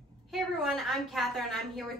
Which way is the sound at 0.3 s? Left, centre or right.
Centre.